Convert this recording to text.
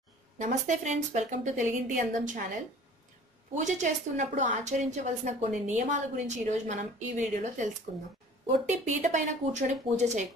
నమస్తే friends, welcome to తెలుగింటి అందం ఛానల్. పూజ చేస్తున్నప్పుడు ఆచరించవలసిన కొన్ని నియమాల గురించి ఈరోజు మనం ఈ వీడియోలో తెలుసుకుందాం. ఒట్టి పీట పైన కూర్చొని పూజ చేయకూడదు.